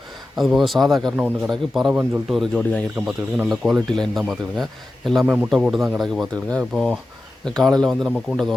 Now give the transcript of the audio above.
அதுபோக சாதா கருணை ஒன்று கிடக்கு. பறவைன்னு சொல்லிட்டு ஒரு ஜோடி வாங்கியிருக்கேன் பார்த்துக்கிடுங்க. நல்ல குவாலிட்டி லைன் தான் பார்த்துக்கிடுங்க. எல்லாமே முட்டை போட்டு தான் கிடக்கு பார்த்துக்கிடுங்க. இப்போது காலையில் வந்து நம்ம கூண்டை.